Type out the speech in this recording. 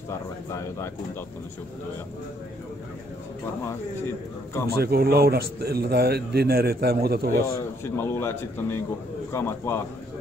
Tarvetta tai jotain kuntouttamisjuttuja. Varmaan siitä kamat. Onko se joku lounas tai dineri tai muuta tulossa? Joo, sit mä luulen, että sit on niinku kamat vaan.